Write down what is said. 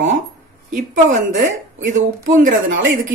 இப்ப வந்து இது உப்புங்கிறதுனால இதுக்கு